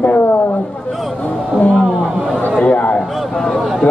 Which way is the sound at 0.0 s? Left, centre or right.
Left.